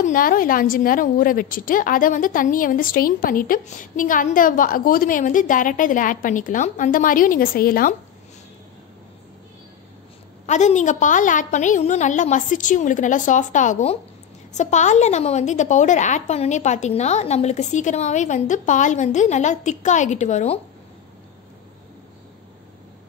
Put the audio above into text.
மணி நேரம் இல்லை 5 மணி நேரம் ஊற வச்சுட்டு அதை வந்து தண்ணியை வந்து ஸ்ட்ரெயின் பண்ணிவிட்டு நீங்கள் அந்த கோதுமையை வந்து டைரெக்டாக இதில் ஆட் பண்ணிக்கலாம். அந்த மாதிரியும் நீங்கள் செய்யலாம். அது நீங்கள் பால் ஆட் பண்ணி இன்னும் நல்லா மசிச்சு உங்களுக்கு நல்லா சாஃப்டாகும். ஸோ பாலில் நம்ம வந்து இந்த பவுடர் ஆட் பண்ணோன்னே பார்த்திங்கன்னா நம்மளுக்கு சீக்கிரமாகவே வந்து பால் வந்து நல்லா திக்காகிட்டு வரும்.